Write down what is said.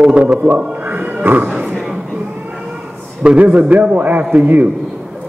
On the floor. But there's a devil after you.